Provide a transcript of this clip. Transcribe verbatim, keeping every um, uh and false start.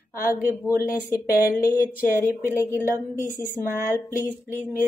आगे बोलने से पहले चेहरे पे लेके लंबी सी smile, please please मेरे।